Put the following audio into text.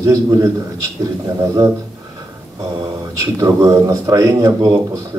Здесь были, да, 4 дня назад. Чуть другое настроение было после.